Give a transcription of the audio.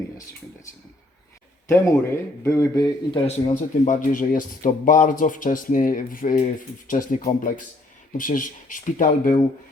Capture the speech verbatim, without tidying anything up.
Jesteśmy decydentami. Te mury byłyby interesujące, tym bardziej, że jest to bardzo wczesny, wczesny kompleks. No przecież szpital był.